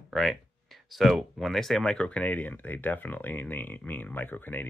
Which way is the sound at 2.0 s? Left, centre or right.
Left.